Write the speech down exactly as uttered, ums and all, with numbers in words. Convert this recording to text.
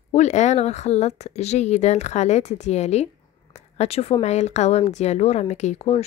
والآن غنخلط جيدا الخليط ديالي. غتشوفوا معايا القوام ديالو راه ما كيكونش.